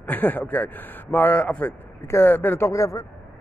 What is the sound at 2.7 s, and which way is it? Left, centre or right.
Speech, left.